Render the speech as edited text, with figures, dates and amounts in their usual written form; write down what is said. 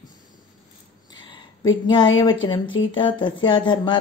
విజ్ఞాయ వచనం సీత తస్యా.